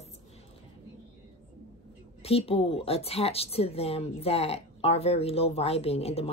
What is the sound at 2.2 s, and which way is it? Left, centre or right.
Speech, left.